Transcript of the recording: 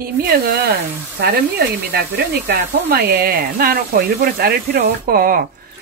이 미역은 다른 미역입니다. 그러니까 도마에 놔놓고 일부러 자를 필요 없고.